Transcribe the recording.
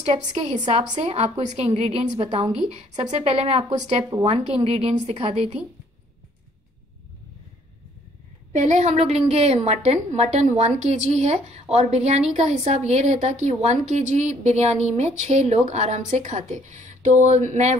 Steps के हिसाब से आपको इसके इंग्रेडिएंट्स बताऊंगी। सबसे पहले मैं आपको स्टेप 1 के इंग्रेडिएंट्स दिखा देती। पहले हम लोग लेंगे मटन। मटन 1 kg है और बिरयानी का हिसाब ये रहता कि 1 kg biryani में 6 लोग आराम से खाते। तो मैं